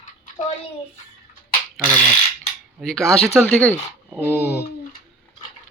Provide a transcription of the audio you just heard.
Police. अरे बाप, एक अशी चालते काय? ओ.